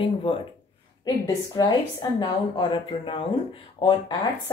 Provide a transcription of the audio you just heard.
Word. It describes a noun or a pronoun or adds